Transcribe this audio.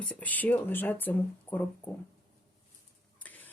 Ще лежать в цьому коробку.